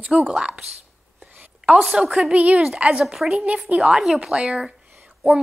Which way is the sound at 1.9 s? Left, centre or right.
Centre.